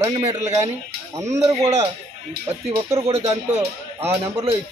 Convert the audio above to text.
Current మీటర్లు కానీ అందరూ కూడా ప్రతి ఒక్కరు కూడా దాంట్లో ఆ నెంబర్లో.